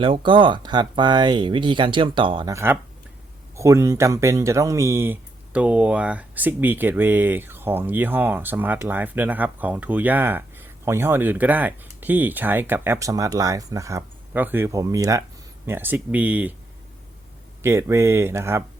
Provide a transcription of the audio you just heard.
แล้วก็ถัดไปวิธีการเชื่อมต่อนะครับ คุณจำเป็นจะต้องมีตัว Zigbee Gateway ของยี่ห้อ Smart Life ด้วยนะครับ ของ Tuya ของยี่ห้ออื่นก็ได้ที่ใช้กับแอป Smart Life นะครับ ก็คือผมมีละเนี่ย Zigbee Gateway นะครับ